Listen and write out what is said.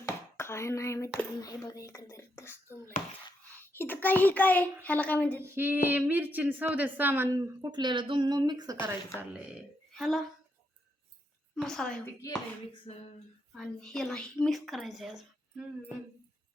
काय नाही मित्रांनो, हे बघा एकंदरीत कसं तुमला इथं काय, ही काय आहे? ह्याला काय म्हणतात? ही मिरची आणि सौद्या सामान कुठलेलं दुम मिक्स करायचं चाललंय. ह्याला मसाला आहे. ते केलंय मिक्स. आणि ह्याला ही मिक्स करायचं आहे अजून. हम्म.